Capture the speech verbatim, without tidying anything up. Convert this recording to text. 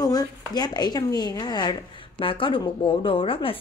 Luôn á, giá bảy trăm ngàn á là mà có được một bộ đồ rất là.